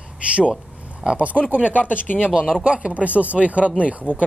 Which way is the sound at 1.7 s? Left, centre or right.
Left.